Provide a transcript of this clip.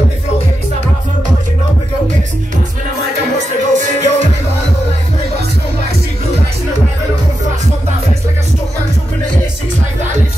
They flow, hit stop off, boys, you know we go get. Pass me the mic and watch they go sick. Yo, nine bar, low life, nine bar, scumbag, see blue lights in the vibe and I run fast, fuck that face like a stunt man jumping the A6 life that I live.